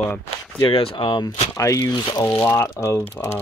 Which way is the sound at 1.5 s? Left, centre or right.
Left.